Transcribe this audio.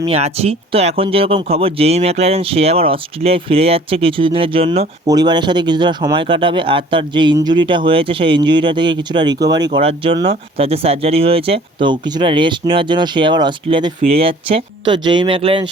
আমি আছি। তো এখন যেরকম খবর, জেই ম্যাকলারেন সে আবার অস্ট্রেলিয়ায় ফিরে যাচ্ছে কিছুদিনের জন্য, পরিবারের সাথে কিছুটা সময় কাটাবে। আর তার যে ইঞ্জুরিটা হয়েছে সেই ইঞ্জুরিটা থেকে কিছুটা রিকভারি করার জন্য তার যে সার্জারি হয়েছে, তো কিছুটা রেস্ট নেওয়ার জন্য সে আবার অস্ট্রেলিয়াতে ফিরে যাচ্ছে। তো জেই ম্যাকলারেন।